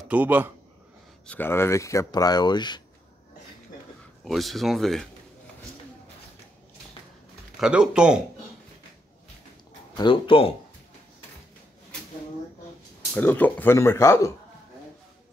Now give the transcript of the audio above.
Tuba. Os caras vão ver o que é praia hoje. Hoje vocês vão ver. Cadê o Tom? Cadê o Tom? Cadê o Tom? Foi no mercado?